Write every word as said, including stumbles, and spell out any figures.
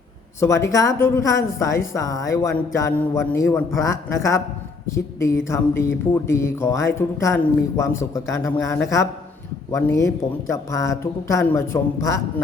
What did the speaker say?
สวัสดีครับทุกทุกท่านสายสายวันจันทร์วันนี้วันพระนะครับ คิดดีทำดีพูดดีขอให้ทุกทุกท่านมีความสุขกับการทำงานนะครับ วันนี้ผมจะพาทุกทุกท่านมาชมพระ